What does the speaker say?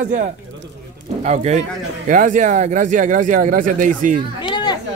Gracias. Ah, ok. Gracias, gracias, gracias, gracias, Daisy.